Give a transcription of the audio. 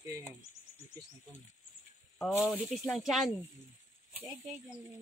Kaya nipis ng pan. Oh, nipis ng tiyan.